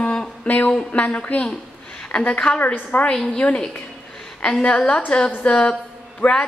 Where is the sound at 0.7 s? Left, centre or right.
Left.